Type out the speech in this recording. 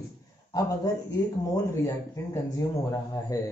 अब अगर एक मोल रिएक्टेंट कंज्यूम हो रहा है।